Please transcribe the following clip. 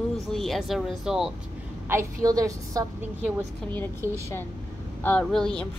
Smoothly as a result. I feel there's something here with communication really.